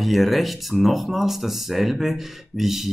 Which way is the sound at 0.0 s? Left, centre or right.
Centre.